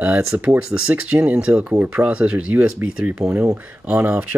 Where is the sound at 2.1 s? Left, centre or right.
Centre.